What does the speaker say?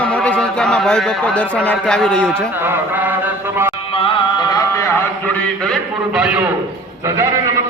મોટી સંખ્યામાં ભાવિ ભક્તો દર્શનાર્થે આવી રહ્યું છે. બધા હાથ જોડી દરેક ગુરુ ભાઈઓ ધજાને નમસ્કાર.